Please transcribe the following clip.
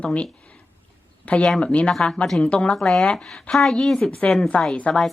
ตรงนี้ ทะแยงแบบนี้นะคะมาถึงตรงรักแร้ถ้า20เซนใส่สบาย